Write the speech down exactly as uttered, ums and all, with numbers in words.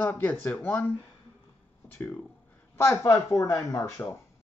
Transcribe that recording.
Top gets it. One, two, five, five, four, nine, Marshall.